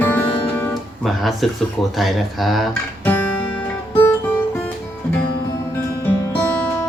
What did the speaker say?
มหาศึกสุโขทัยนะครับ